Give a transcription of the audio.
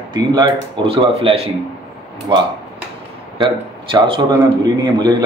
3 light और उसके बाद फ्लैशिंग। वाह यार, 400 रुपये में बुरी नहीं है, मुझे नहीं।